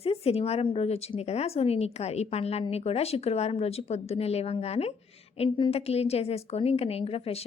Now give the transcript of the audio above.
శనివారం రోజు వచ్చింది కదా, సో నేను ఈ పనులన్నీ కూడా శుక్రవారం రోజు పొద్దున్నే లేవంగానే ఇంటినంతా క్లీన్ చేసేసుకొని ఇంకా నేను కూడా ఫ్రెష్.